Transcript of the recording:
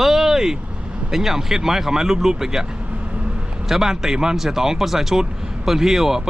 ย ไอ้หย่ำเข็ดไม้เขามาลูบๆ เลยแก จาวบ้านเต๋มมันเสียต๋อง เปิ้นใส่ชุด เปิ้นเผี้ยวอะ เป